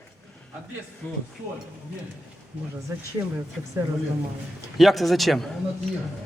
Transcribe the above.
А де соль? Боже, зачем ви це все розламали? Як це зачем?